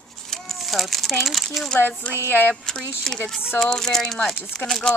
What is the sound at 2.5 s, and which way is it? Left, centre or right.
Speech, centre.